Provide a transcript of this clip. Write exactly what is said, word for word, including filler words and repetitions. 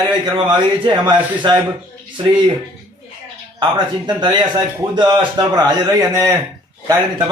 કાર્યવાહી કરવામાં આવી રહી છે. એમાં એસપી સાહેબ શ્રી આપણા ચિંતન તરૈયા સાહેબ ખુદ સ્થળ પર હાજર રહી અને કાર્યની તપાસ.